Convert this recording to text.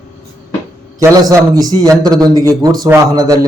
ಕೆಲಸ ಮುಗಿಸಿ ಯಂತ್ರದೊಂದಿಗೆ ಗೂಡ್ಸ್ ವಾಹನದಲ್ಲಿ.